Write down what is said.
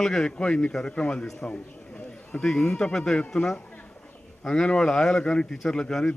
ఎక్కువ ఇన్ని కార్యక్రమాలు చేస్తూ ఉన్నాం. అంటే ఇంత పెద్ద ఎత్తున అంగన్వాడి ఆయాలకు కానీ టీచర్లకు కానీ.